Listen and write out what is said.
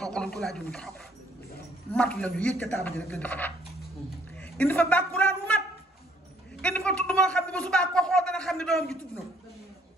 Ko luñ ko laaju mu joxe ko. Mat lañu yéeg ca taabal ji rek la def. Indi fa bàkkuraan wu mat, indi fa tudd moo xam ne ba subaa ko xool dana xam ne doomam ji tudd na ko.